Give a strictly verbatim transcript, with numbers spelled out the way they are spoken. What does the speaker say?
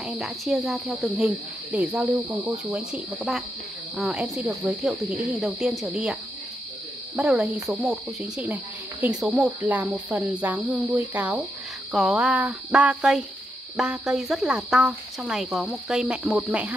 Em đã chia ra theo từng hình để giao lưu cùng cô chú anh chị và các bạn. À, em xin được giới thiệu từ những hình đầu tiên trở đi ạ. Bắt đầu là hình số một cô chú anh chị này. Hình số một là một phần dáng hương đuôi cáo, có ba cây, ba cây rất là to. Trong này có một cây mẹ, một mẹ hai.